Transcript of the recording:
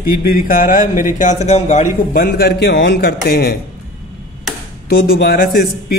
Speed भी दिखा रहा है। मेरे ख्याल से अगर हम गाड़ी को बंद करके ऑन करते हैं तो दोबारा से स्पीड।